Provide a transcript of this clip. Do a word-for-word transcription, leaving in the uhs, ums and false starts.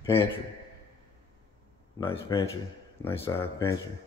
Pantry. Nice pantry. Nice size pantry.